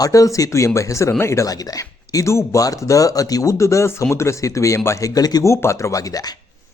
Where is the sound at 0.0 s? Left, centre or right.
Left.